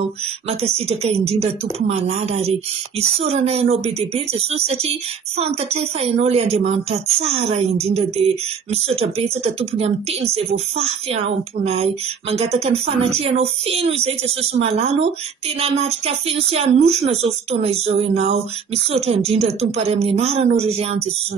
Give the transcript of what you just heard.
Mankasitraka indrindra Tompo malala ary isaoranay Anao be dia be Jesosy satria fantatray fa Ianao ilay Andriamanitra tsara indrindra dia misaotra betsaka Tompo ny amin'ny teny izay voafafy ao am-ponay. Mangataka ny fanatrehanao feno izay Jesosy malala ô, tena hanatrika feno sy hanotrona izao fotoana izao Ianao. Misaotra indrindra Tompo ary amin'ny anaranao irery ihany Jesosy.